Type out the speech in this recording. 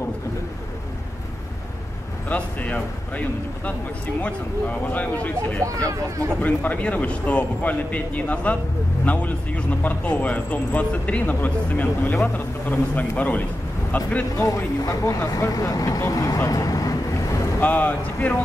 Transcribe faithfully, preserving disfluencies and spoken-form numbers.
Здравствуйте, я районный депутат Максим Мотин. Уважаемые жители, я вас могу проинформировать, что буквально пять дней назад на улице Южнопортовая, дом двадцать три, напротив цементного элеватора, с которым мы с вами боролись, открыт новый незаконный асфальтобетонный завод. А теперь он